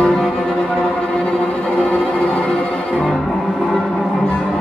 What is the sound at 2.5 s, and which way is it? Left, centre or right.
Music, centre.